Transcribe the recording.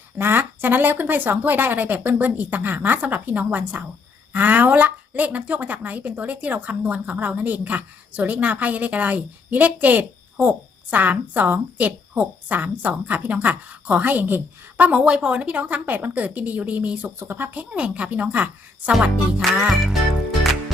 นะฉะนั้นแล้วขึ้นไพ่สองถ้วยได้อะไรแบบเบิ้ลๆอีกต่างหากนะสำหรับพี่น้องวันเสาร์เอาละเลขนำโชคมาจากไหนเป็นตัวเลขที่เราคำนวณของเรานั่นเองค่ะ ส่วนเลขหน้าไพ่เลขอะไร มีเลข7 6 3 2 7 6 3 2 ค่ะพี่น้องค่ะ ขอให้เฮงๆป้าหมออวยพรนะพี่น้องทั้ง 8 วันเกิดกินดีอยู่ดีมีสุขสุขภาพแข็งแรงค่ะพี่น้องค่ะ สวัสดีค่ะ